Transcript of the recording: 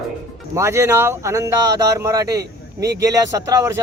माझे नाव आनंदा आधार मराठे. मी गेल्या 17 वर्षा.